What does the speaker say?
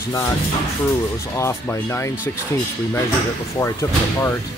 Not true. It was off by 9/16. We measured it before I took it apart.